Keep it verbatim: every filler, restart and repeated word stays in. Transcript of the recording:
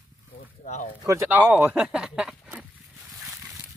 កូនឆ្ដោ កូនឆ្ដោ។